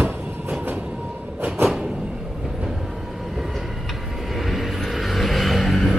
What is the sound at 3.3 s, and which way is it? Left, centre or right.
Vehicle, centre.